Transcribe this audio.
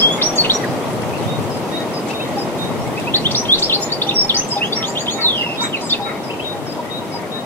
(no speech)